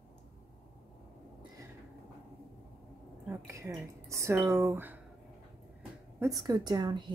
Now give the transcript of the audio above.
Okay, so let's go down here.